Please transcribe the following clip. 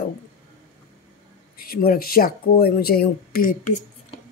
Murag siya ko, mo siya yung pilipit.